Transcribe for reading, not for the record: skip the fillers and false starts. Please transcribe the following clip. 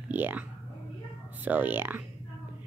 Yeah. So yeah.